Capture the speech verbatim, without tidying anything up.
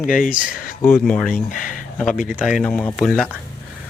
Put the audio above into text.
Guys, good morning. Nakabili tayo ng mga punla.